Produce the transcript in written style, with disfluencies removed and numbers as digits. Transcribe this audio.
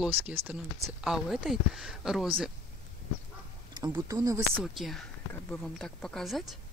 Плоские становятся. А у этой розы бутоны высокие. Как бы вам так показать?